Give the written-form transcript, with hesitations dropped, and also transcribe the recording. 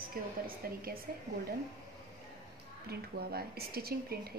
इसके ऊपर इस तरीके से गोल्डन प्रिंट हुआ हुआ है, स्टिचिंग प्रिंट है।